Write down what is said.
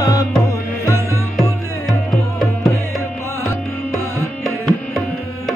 सदा मुल्हिदों में फातिमा के।